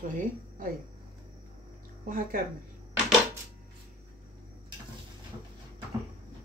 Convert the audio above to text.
اهي أيوه، وهكمل.